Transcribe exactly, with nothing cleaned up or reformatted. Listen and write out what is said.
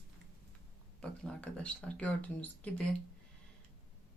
Bakın arkadaşlar, gördüğünüz gibi.